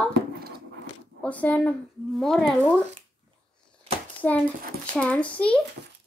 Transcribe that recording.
Och sen Morelur. Sen Chansey.